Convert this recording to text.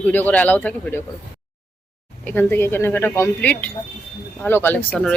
Video করে allow থাকে, video করো। এখান থেকে কেনাকাটা কমপ্লিট। ভালো কালেকশন।